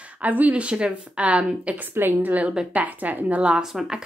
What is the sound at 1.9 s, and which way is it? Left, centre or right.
A woman's voice, right.